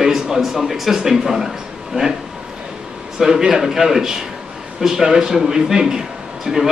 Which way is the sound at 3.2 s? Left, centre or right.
Centre.